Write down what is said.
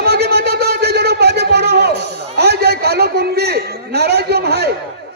मागे म्हणतो तो ते जडो पाजे पडो हो. आज आहे कालो कुणबी नाराज हाय.